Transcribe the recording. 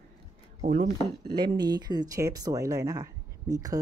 โอ้รุ่นเล่มนี้คือ shape สวยเลยนะคะ มี curve.